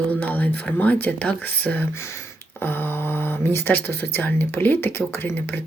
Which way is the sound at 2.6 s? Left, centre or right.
Left.